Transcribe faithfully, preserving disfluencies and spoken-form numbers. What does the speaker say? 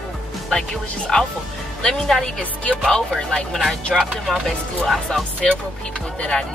Like, it was just awful. Let me not even skip over. Like, when I dropped them off at school, I saw several people that I